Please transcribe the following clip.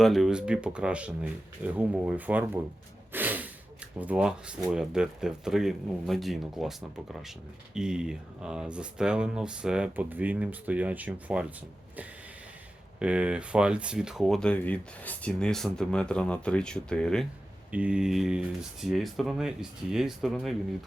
Далі ОСБ покрашений гумовою фарбою в два слоя, де в три, ну, надійно класно покрашений. І застелено все подвійним стоячим фальцем. Фальц відходить від стіни сантиметра на 3-4. І з цієї сторони, і з тієї сторони він.